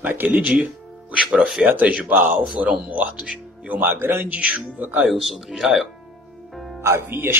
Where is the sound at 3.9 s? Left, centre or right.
Right.